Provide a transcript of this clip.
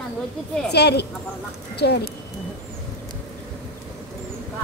சரி சரி.